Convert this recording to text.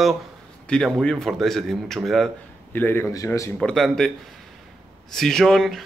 Tira muy bien, Fortaleza tiene mucha humedad y el aire acondicionado es importante. Sillón.